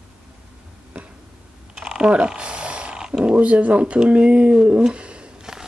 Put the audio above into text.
Voilà. Vous avez un peu lu.